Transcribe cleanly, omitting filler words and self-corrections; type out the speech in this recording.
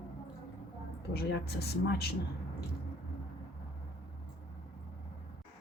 Боже, як це смачно.